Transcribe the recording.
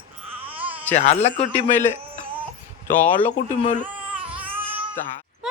செல்ல குட்டி மயிலு, செல்ல குட்டி மயிலு.